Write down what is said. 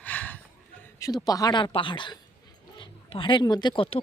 শুধু পাহাড় আর পাহাড়, পাহাড়ের মধ্যে কত।